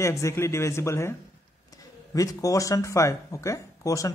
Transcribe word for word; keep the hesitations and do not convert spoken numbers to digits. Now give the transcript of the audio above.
Exactly divisible है with quotient five. Okay, quotient.